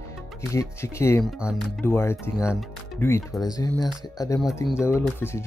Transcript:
She came and do her thing and do it well. You see me, I say, them are things I will love to see.